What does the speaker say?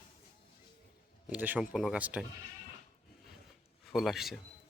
যে সম্পূর্ণ গাছটাই ফুল আসছে।